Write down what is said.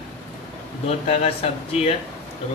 दो तरह का सब्जी है।